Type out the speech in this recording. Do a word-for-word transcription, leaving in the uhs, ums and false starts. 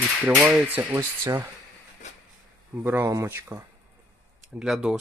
Відкривається ось ця брамочка для доступу.